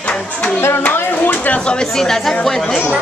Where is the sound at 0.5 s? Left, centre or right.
Left.